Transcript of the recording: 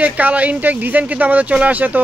Colour intact design কিন্তু আমাদের চলে আসে। তো।